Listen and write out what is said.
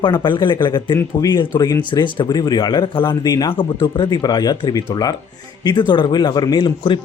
பல்கலைக்கழகத்தின் புவியியல் துறையின் சிரேஷ்ட விரிவுரையாளர் கலாநிதி நாகமுத்து பிரதீபராஜா தெரிவித்துள்ளார். இது தொடர்பில் அவர் மேலும்.